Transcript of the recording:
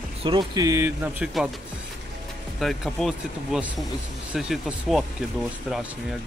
Surówki na przykład tej kapusty to było, w sensie to słodkie było strasznie, jak